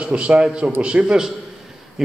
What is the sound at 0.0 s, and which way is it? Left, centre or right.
A man's voice, right.